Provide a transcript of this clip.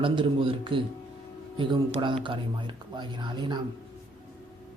மனம் திரும்புவதற்கு மிகவும் கூடாத காரியமாக இருக்கும். ஆகினாலே நாம்.